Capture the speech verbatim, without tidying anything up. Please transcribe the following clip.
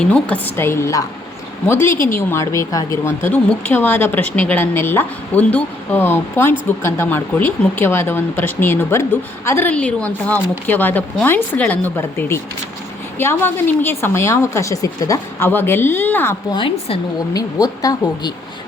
ಏನೂ ಕಷ್ಟ ಇಲ್ಲ. ಮೊದಲಿಗೆ ನೀವು ಮಾಡಬೇಕಾಗಿರುವಂಥದ್ದು ಮುಖ್ಯವಾದ ಪ್ರಶ್ನೆಗಳನ್ನೆಲ್ಲ ಒಂದು ಪಾಯಿಂಟ್ಸ್ ಬುಕ್ ಅಂತ ಮಾಡಿಕೊಳ್ಳಿ. ಮುಖ್ಯವಾದ ಒಂದು ಪ್ರಶ್ನೆಯನ್ನು ಬರೆದು ಅದರಲ್ಲಿರುವಂತಹ ಮುಖ್ಯವಾದ ಪಾಯಿಂಟ್ಸ್ಗಳನ್ನು ಬರೆದಿಡಿ. ಯಾವಾಗ ನಿಮಗೆ ಸಮಯಾವಕಾಶ ಸಿಗ್ತದ, ಅವಾಗೆಲ್ಲ ಆ ಪಾಯಿಂಟ್ಸನ್ನು ಒಮ್ಮೆ ಓದ್ತಾ ಹೋಗಿ.